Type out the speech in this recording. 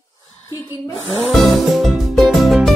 কি কিনবে?